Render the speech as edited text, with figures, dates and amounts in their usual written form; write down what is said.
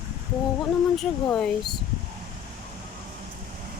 Kawawa naman siya, guys.